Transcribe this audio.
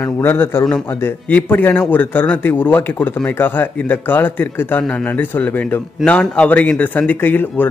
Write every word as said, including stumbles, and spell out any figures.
நான் உணர்ந்த தருணம் அது. இப்படியான ஒரு தருணத்தை உருவாக்கி கொடுத்தமைக்காக இந்த காலத்திற்கு தான் நான் நன்றி சொல்ல வேண்டும். நான் அவரை இன்று சந்திக்கையில் ஒரு